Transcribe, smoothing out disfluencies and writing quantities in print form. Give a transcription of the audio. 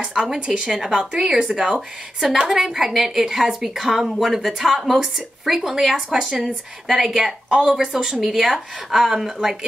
Augmentation about 3 years ago. So now that I'm pregnant, it has become one of the top most frequently asked questions that I get all over social media, like